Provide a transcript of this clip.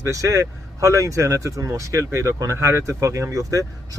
بشه، حالا اینترنتتون مشکل پیدا کنه، هر اتفاقی هم بیفته.